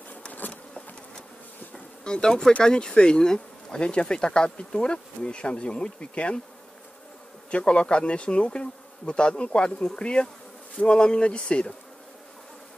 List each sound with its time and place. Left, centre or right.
2.0 s speech: centre
7.5 s speech: left